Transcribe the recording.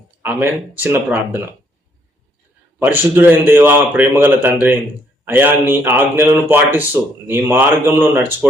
ఆమేన్. చిన్న ప్రార్థన. పరిశుద్ధుడైన దేవా, ప్రేమగల తండ్రి, అయా, నీ ఆజ్ఞలను పాటిస్తూ నీ మార్గంలో నడుచుకో.